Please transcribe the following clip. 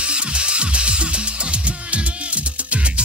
(no speech)